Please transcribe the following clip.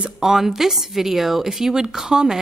On this video, if you would comment.